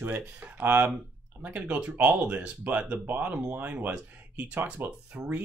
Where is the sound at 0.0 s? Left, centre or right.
Right.